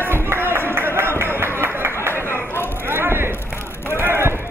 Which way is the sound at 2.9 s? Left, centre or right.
Right.